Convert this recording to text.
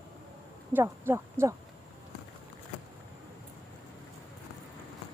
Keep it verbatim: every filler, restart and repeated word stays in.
যাও যাও যাও।